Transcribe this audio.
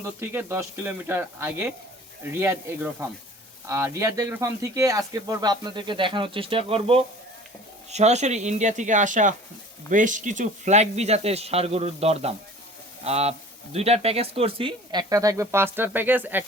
থেকে 10 কিলোমিটার আগে Riyad agro farm. আর Riyad agro farm থেকে আজকে পর্বে আপনাদেরকে দেখানোর চেষ্টা করব সরাসরি ইন্ডিয়া থেকে আসা বেশ কিছু ফ্লেকভি জাতের ষাঁড় গরুর দরদাম। দুইটার প্যাকেজ করছি, একটা থাকবে 5টার প্যাকেজ,